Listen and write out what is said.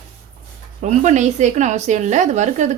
ரொம்ப நெய் சேர்க்கணும் அவசியம் இல்லை. அது வறுக்கிறதுக்கு.